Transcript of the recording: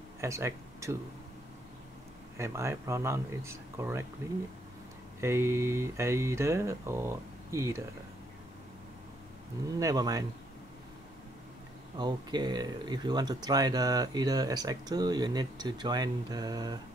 SX2. Am I pronounce it correctly? Either or either? Never mind. Okay, if you want to try the Either SX2, you need to join the